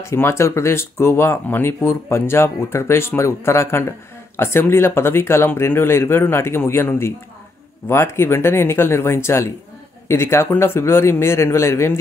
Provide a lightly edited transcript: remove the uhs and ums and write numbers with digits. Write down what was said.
హిమాచల్ ప్రదేశ్, గోవా, మణిపూర్, పంజాబ్, ఉత్తరప్రదేశ్ మరియు ఉత్తరాఖండ్ అసెంబ్లీల పదవీకాలం 2027 నాటికి ముగియనుంది. వాటికి వెంటనే ఎన్నికలు నిర్వహించాలి. ఇది కాకుండా ఫిబ్రవరి, మే 2028.